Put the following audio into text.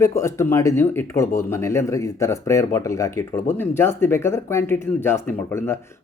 ಬೇಕು ಅಷ್ಟು ಮಾಡಿ ನೀವು ಇಟ್ಕೊಳ್ಬೋದು ಮನೆಯಲ್ಲಿ. ಅಂದರೆ ಈ ಥರ ಸ್ಪ್ರೇಯರ್ ಬಾಟಲ್ಗೆ ಹಾಕಿ ಇಟ್ಕೊಳ್ಬೋದು. ನಿಮ್ಗೆ ಜಾಸ್ತಿ ಬೇಕಾದರೆ ಕ್ವಾಂಟಿಟಿನ ಜಾಸ್ತಿ ಮಾಡ್ಕೊಳ್ಳಿ.